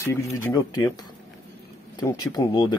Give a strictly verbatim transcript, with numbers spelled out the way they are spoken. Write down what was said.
Consigo dividir meu tempo. Tem um tipo um lodo.